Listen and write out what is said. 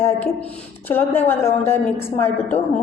ಹಾಕಿ ಚಲೋತ್ನಾಗ ಒಂದು ರೌಂಡ ಮಿಕ್ಸ್ ಮಾಡಿಬಿಟ್ಟು.